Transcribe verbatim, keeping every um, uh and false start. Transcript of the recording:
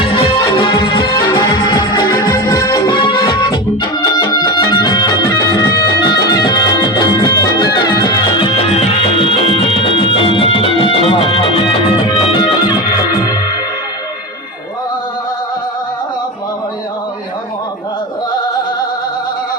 વાહ, પાવળિયા.